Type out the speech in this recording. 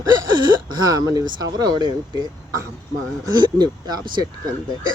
అమ్మ నువ్వు సవరోడు అంటే అమ్మ నువ్వు వేప చెట్టు కింద.